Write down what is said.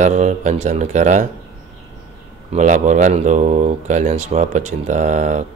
Banjarnegara melaporkan untuk kalian semua pecinta.